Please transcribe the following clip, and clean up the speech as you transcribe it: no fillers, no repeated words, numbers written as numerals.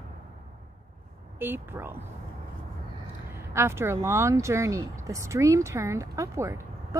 April. After a long journey, the stream turned upward.